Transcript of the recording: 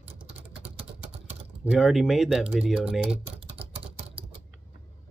We already made that video, Nate.